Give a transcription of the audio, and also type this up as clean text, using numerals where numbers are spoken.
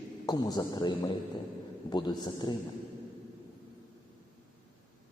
Кому затримаєте, будуть затримані.